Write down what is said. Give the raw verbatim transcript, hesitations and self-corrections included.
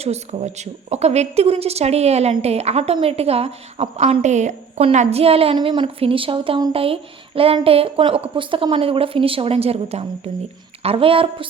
చూసుకోవచ్చు. ఒక వ్యక్తి గురించి స్టడీ చేయాలంటే ఆటోమేటిక్గా అంటే కొన్ని అధ్యాయాలు అనేవి మనకు ఫినిష్ అవుతూ ఉంటాయి, లేదంటే ఒక పుస్తకం అనేది కూడా ఫినిష్ అవ్వడం జరుగుతూ ఉంటుంది. అరవై ఆరు పుస్తకాలు.